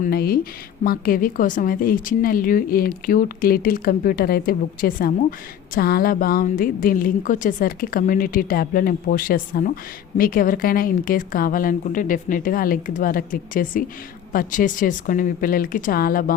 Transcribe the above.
ఉన్నాయి. మా కెవి కోసం అయితే ఈ చిన్న cute little computer అయితే బుక్ చేసాము. చాలా బాగుంది. దీని లింక్ వచ్చేసరికి కమ్యూనిటీ ట్యాబ్లో నేను పోస్ట్ చేస్తాను. మీకు ఎవరికైనా ఇన్ కేస్ కావాలనుకుంటే డెఫినెట్గా ఆ లింక్ ద్వారా క్లిక్ చేసి పర్చేస్ చేసుకోండి. మీ పిల్లలకి చాలా బాగుంది.